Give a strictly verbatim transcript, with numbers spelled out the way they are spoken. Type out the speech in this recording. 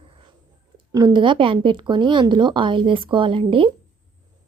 ముందుగా ప్యాన్ పెట్టుకొని అందులో ఆయిల్ వేసుకోవాలండి.